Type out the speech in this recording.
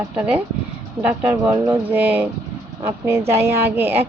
doctor বলল যে আপনি যাই আগে এক